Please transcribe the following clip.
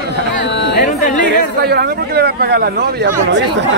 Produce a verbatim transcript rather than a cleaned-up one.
Era un desliz. Está llorando porque le va a pagar la novia, por lo visto.